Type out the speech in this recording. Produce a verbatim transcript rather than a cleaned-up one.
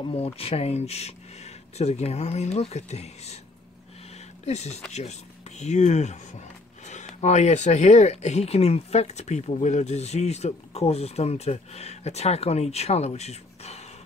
More change to the game. I mean, look at these. This is just beautiful. Oh yeah, so here he can infect people with a disease that causes them to attack on each other, which is